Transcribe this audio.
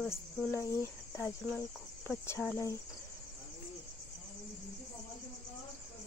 वस्तू नाही. ताजमहाल खूपच छान आहे.